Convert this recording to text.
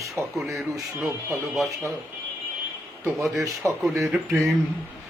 সকলের উষ্ণ ভালোবাসা, তোমাদের সকলের প্রেম।